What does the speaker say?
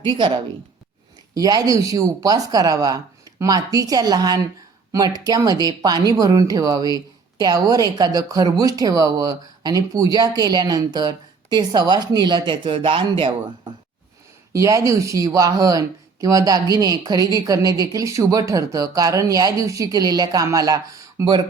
करावी. या दिवशी उपवास करावा. मातीच्या लहान मटक्यामध्ये पाणी भरून ठेवावे. त्यावर एखादं खरबूज ठेवावं आणि पूजा केल्यानंतर ते सवाष्णीला त्याचं दान द्यावं. या दिवशी वाहन किंवा दागिने खरेदी करणे देखील शुभ ठरतं, कारण या दिवशी केलेल्या कामाला.